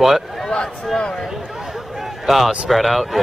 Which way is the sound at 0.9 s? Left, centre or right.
Centre.